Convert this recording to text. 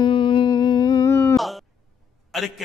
अरे।